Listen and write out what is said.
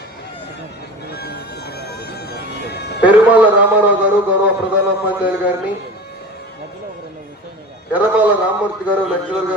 పెరుమాళ్ళ రామారావు గారు గౌరవ ప్రధానోపాధ్యాయులు గారిని, ఎర్రమాల రామ్మూర్తి గారు లెక్చరర్ గారు.